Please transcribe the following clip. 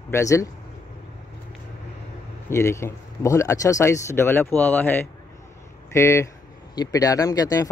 Brazil, ये देखें बहुत अच्छा साइज़ डेवलप हुआ हुआ है। फिर ये पेडाटम कहते हैं।